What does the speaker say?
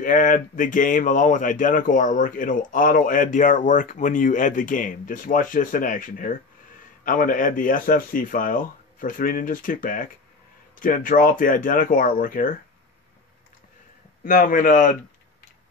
Add the game along with identical artwork. It'll auto-add the artwork when you add the game. Just watch this in action here. I'm going to add the SFC file for Three Ninjas Kickback. It's going to draw up the identical artwork here. Now I'm going to